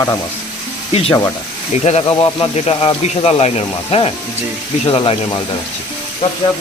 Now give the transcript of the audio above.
বাটা মাছ, ইলশা বাটা। এটা দেখাবো আপনার যেটা 20,000 লাইনের মাছ। হ্যাঁ, জি। 20,000 লাইনের মাছ দেখাচ্ছি।